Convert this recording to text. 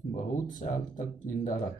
बहुत साल तक जिंदा रहता।